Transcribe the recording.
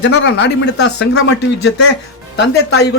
ಜನರ ನಾಡಿಮಿಡಿತ ಸಂಗ್ರಾಮ ಟಿವಿ ಜೊತೆ ತಂದೆ ತಾಯಿಗಳು.